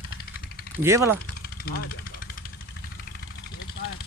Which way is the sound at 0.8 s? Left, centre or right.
Centre.